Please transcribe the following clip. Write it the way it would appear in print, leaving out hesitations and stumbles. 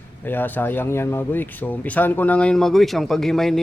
Kaya sayang yan mga gawiks. So umpisahan ko na ngayon mga gawiks ang paghimay.